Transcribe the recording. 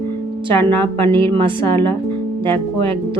চানা পনির মশালা। দেখো একদম।